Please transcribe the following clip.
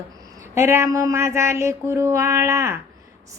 राम माझा लेकुरवाळा.